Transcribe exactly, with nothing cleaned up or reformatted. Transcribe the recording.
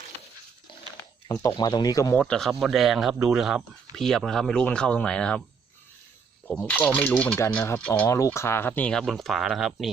มันตกมาตรงนี้ก็มดนะครับมดแดงครับดูเลยครับ เพียบนะครับ ไม่รู้มันเข้าตรงไหนนะครับ ผมก็ไม่รู้เหมือนกันนะครับอ๋อลูกคาครับนี่ครับ บนฝานะครับนี่